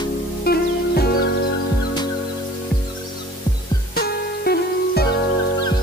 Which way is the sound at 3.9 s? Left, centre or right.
Left.